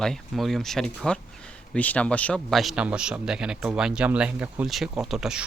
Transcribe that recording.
মরিয়ম শাড়ি ঘর, 20 নম্বর শপ, 22 নম্বর শপ। দেখেন একটা ওয়াইন জাম লেহেঙ্গা খুলছে, কতটা।